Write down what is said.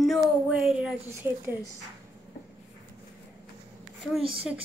No way did I just hit this. 3-6.